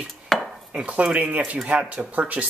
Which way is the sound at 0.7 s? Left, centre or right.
Right.